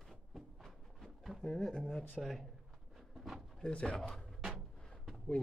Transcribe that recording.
And I'd say, there's our